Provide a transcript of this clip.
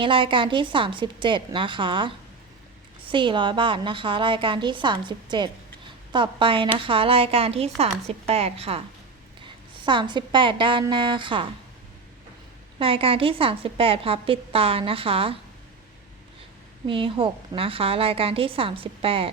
รายการที่ 37 นะคะ 400 บาทนะคะ รายการที่ 37 ต่อไปนะคะ รายการที่ 38 ค่ะ 38 ด้านหน้าค่ะ รายการที่ 38 พระปิดตานะคะ มี 6 นะคะ รายการที่ 38